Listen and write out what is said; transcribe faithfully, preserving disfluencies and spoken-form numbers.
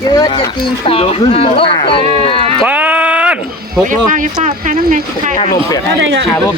เยอะจะจริงป่า ห้าโล ปาด หกโล ห้าโลเปียกห้าโล